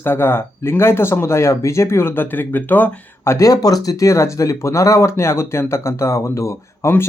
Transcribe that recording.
ಲಿಂಗಾಯತ ಸಮುದಾಯ ಬಿಜೆಪಿ ವಿರುದ್ಧ ತಿರುಗಿ ಬಿತ್ತು. ಅದೇ ಪರಿಸ್ಥಿತಿ ರಾಜ್ಯದಲ್ಲಿ ಪುನರಾವರ್ತನೆ ಆಗುತ್ತೆ ಅಂತಕ್ಕಂಥ ಒಂದು ಅಂಶ.